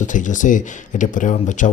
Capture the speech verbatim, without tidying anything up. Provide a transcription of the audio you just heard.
થઈ જશે. એટલે પર્યાવરણ બચાવવું.